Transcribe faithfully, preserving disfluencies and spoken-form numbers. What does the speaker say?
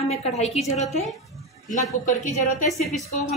हमें कढ़ाई की ज़रूरत है, ना कुकर की ज़रूरत है, सिर्फ इसको हम।